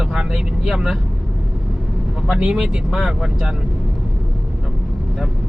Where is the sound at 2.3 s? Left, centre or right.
Right.